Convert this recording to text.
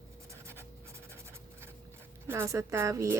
ลาวสตาร์